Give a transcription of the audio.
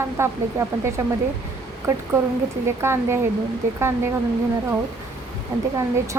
तापले की आपण त्याच्यामध्ये कट करून घेतलेले कांदे आहे दोन, ते कांदे घालून घेणार आहोत. आणि ते कांदे छान.